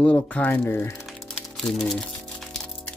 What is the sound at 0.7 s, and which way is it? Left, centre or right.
Speech, left.